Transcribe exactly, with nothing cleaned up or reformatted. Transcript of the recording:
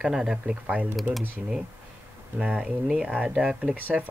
Kan ada klik file dulu di sini. Nah, ini ada klik save.